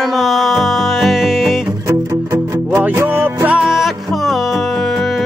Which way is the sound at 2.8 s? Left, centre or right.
Right.